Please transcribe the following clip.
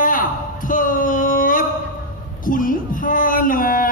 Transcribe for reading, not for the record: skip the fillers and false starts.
เถิด ขุนพานอ